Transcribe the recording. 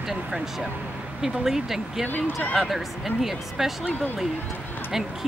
In friendship. He believed in giving to others, and he especially believed in